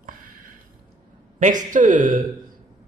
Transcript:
Next.